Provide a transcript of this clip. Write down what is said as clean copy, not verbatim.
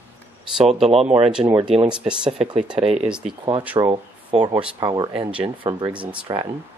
So the lawnmower engine we're dealing specifically today is the Quattro 4 horsepower engine from Briggs & Stratton.